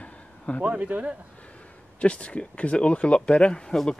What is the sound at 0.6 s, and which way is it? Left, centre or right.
Speech, right.